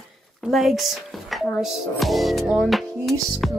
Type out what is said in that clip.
Legs first are all in one piece.